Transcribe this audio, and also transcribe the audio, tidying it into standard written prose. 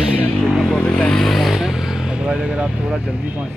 एकदम perfect timing में पहुँचना है, अदरवाइज़ अगर आप थोड़ा जल्दी पहुँचते।